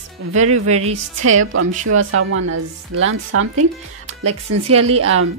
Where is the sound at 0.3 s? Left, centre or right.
Right.